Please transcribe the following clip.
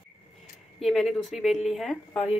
ये मैंने दूसरी बेल ली है और ये।